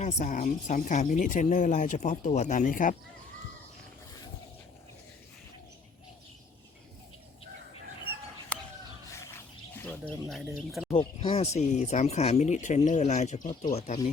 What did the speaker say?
53สามขามินิเทรนเนอร์ลายเฉพาะตัวตามนี้ครับ ตัวเดิมลายเดิม654สามขามินิเทรนเนอร์ลายเฉพาะตัวตามนี้